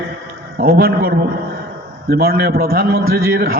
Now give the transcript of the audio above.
আহ্বান করব যে মাননীয় প্রধানমন্ত্রীজির।